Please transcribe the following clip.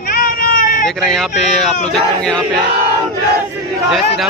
देख रहे हैं यहाँ पे आप लोग देख रहे होंगे यहाँ पे जय श्री राम।